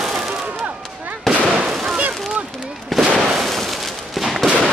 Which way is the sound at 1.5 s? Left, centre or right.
Right.